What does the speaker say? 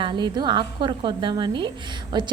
రాలేదు. ఆకుకూర కొద్దామని వచ్చే.